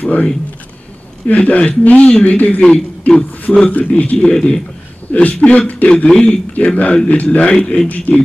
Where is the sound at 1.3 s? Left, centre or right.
Left.